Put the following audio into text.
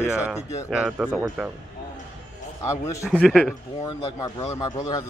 Yeah, it doesn't work that way. I wish I was born like my brother. My brother has